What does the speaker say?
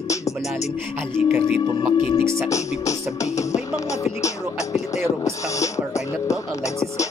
Lumalalim. Halika rito makinig sa ibig ko sabihin. May mga pilingero at pilitero, basta may rhyme at well aligned.